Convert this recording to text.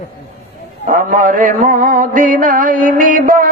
আমারে মদিনায় নিবা।